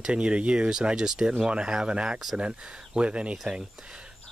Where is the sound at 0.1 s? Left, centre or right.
Right.